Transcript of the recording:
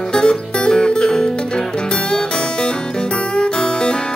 (no speech)